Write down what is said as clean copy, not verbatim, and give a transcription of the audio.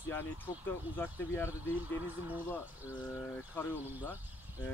Yani çok da uzakta bir yerde değil. Denizli Muğla karayolunda.